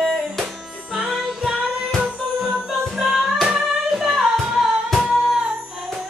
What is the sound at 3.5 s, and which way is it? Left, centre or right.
Singing, centre.